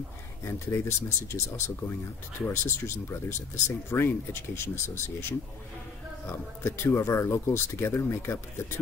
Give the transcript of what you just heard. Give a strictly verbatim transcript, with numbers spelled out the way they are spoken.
And today this message is also going out to our sisters and brothers at the Saint Vrain Education Association. Um, the two of our locals together make up the two.